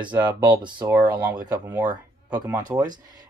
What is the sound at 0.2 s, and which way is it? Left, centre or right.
Speech, centre.